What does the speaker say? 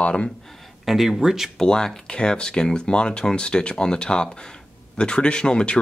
Bottom, and a rich black calfskin with monotone stitch on the top, the traditional material.